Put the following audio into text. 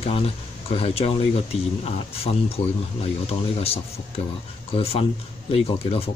間咧，佢係將呢個電壓分配嘛。例如我當呢個10伏嘅話，佢分呢個幾多伏？